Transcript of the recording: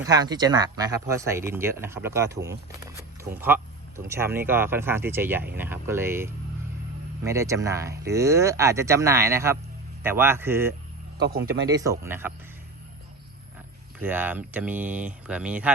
ข้างที่จะหนักนะครับ เพราะใส่ดินเยอะนะครับ แล้วก็ถุงเพาะถุงชำนี่ก็ค่อนข้างที่จะใหญ่นะครับ ก็เลย ไม่ได้จำหน่าย หรืออาจจะจำหน่ายนะครับ แต่ว่าคือก็คงจะไม่ได้ส่งนะครับ เผื่อมีท่าน